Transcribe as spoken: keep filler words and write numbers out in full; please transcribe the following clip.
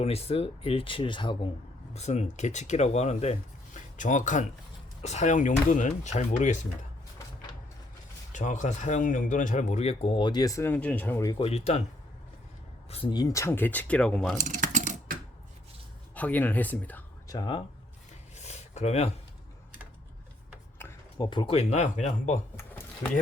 로니스 일칠사공 무슨 계측기라고 하는데 정확한 사용 용도는 잘 모르겠습니다. 정확한 사용 용도는 잘 모르겠고 어디에 쓰는지는 잘 모르겠고 일단 무슨 인창 계측기라고만 확인을 했습니다. 자, 그러면 뭐 볼 거 있나요? 그냥 한번 분리해.